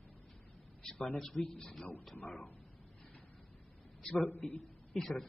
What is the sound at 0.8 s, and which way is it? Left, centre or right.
A man's voice, centre.